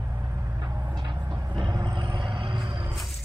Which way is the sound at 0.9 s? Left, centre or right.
Right.